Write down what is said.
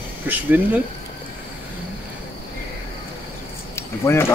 Geschwinde. Wir wollen ja